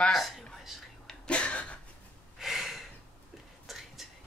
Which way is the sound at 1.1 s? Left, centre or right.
Left.